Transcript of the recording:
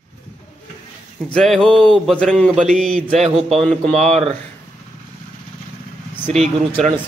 जय हो बजरंग बली, जय हो पवन कुमार, श्री गुरु चरण।